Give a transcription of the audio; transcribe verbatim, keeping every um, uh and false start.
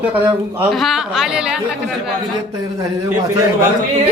हा, आलेल्या तक्रार. फिर्याद तयार झालेली आहे, वाचा एकदा.